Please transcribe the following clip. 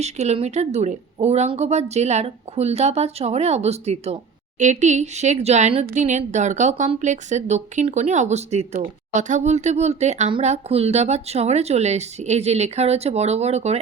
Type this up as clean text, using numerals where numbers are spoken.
Kilometre দূরে ঔরঙ্গাবাদ জেলার খুলদাবাদ শহরে অবস্থিত। এটি শেখ জয়নুদ্দিনের দরগাহ কমপ্লেক্সের দক্ষিণ কোণে অবস্থিত। কথা বলতে বলতে আমরা খুলদাবাদ শহরে চলে এসেছি। এই যে লেখা রয়েছে বড় বড় করে।